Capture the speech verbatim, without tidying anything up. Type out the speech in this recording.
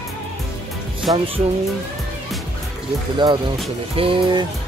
Samsung. De este lado tenemos L G.